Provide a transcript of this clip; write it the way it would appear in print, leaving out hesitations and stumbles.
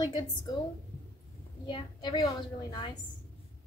Really good school. Yeah, everyone was really nice.